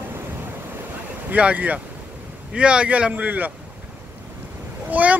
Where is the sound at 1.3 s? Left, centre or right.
Right.